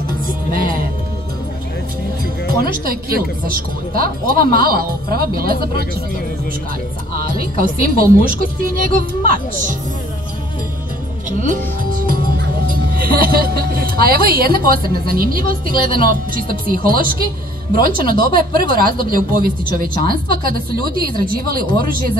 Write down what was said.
Man. Ono što je kilt za Škota, ova mala oprava bila je za brončanodobnog muškarca, ali kao simbol muškosti je njegov mač. A evo i jedne posebne zanimljivosti, gledano čisto psihološki. Brončano doba je prvo razdoblje u povijesti čovječanstva kada su ljudi izrađivali oružje za